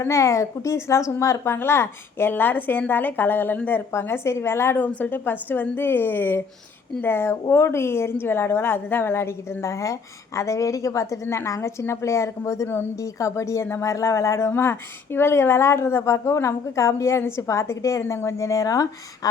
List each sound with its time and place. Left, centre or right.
0.0 s a woman's voice: left
4.8 s a woman's voice: left
12.6 s a woman's voice: left
13.0 s speech: left